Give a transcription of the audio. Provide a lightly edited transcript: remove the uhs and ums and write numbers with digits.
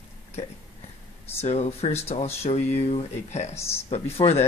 Okay, so first I'll show you a pass, but before that,